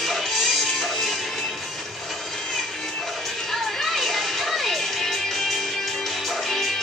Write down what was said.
All right, I got it!